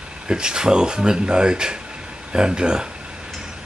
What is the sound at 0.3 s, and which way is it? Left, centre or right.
Speech, centre.